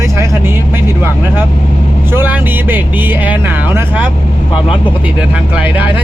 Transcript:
ได้ใช้คันนี้ไม่ผิดหวังนะครับ ช่วงล่างดีเบรกดีแอร์หนาวนะครับ ความร้อนปกติเดินทางไกลได้ถ้า